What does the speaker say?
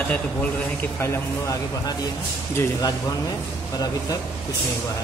तो बोल रहे हैं कि फाइल हम लोग आगे बढ़ा दिए हैं जी। राजभवन में, पर अभी तक कुछ नहीं हुआ है।